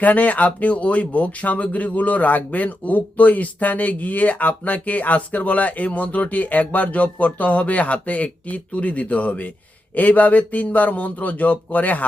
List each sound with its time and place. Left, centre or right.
0.0 s speech: left